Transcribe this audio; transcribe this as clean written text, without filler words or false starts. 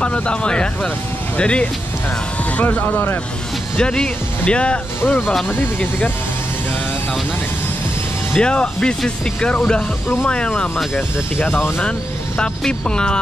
Utama ya. Jadi first auto wrap. Jadi dia, lu berapa lama sih bikin stiker? 3 tahunan ya. Dia bisnis stiker udah lumayan lama guys, udah 3 tahunan. Tapi pengalaman.